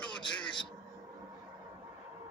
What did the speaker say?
Juice.